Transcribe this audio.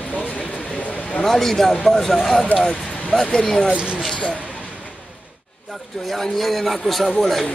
Malina, baza, agát, materina dúška. Takto ja neviem, ako sa volajú.